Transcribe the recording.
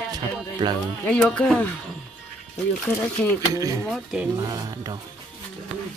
Sắp lờ. Cái vô cơ. Cái vô cơ đó thì cũng mất tiền. Mà đâu.